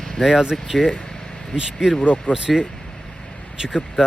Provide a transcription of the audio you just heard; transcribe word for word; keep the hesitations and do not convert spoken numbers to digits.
Ne yazık ki hiçbir bürokrasi çıkıp da